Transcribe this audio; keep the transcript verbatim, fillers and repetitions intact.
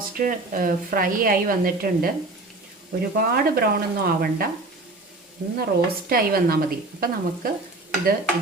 Fry ആയി വന്നിട്ടുണ്ട്. ഒരുപാട് ബ്രൗണൊന്നും ആവണ്ട, ഒന്ന് റോസ്റ്റായി വന്നാൽ മതി. അപ്പം നമുക്ക് ഇത്.